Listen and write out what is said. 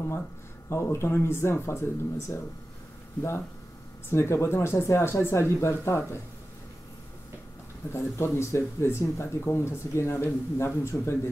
Autonomizăm față de Dumnezeu. Da? Să ne căpătăm așa zisa libertate pe care tot ni se prezintă, adică omul trebuie să fie, nu avem niciun fel de